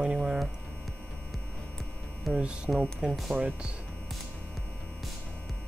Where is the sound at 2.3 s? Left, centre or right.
Centre.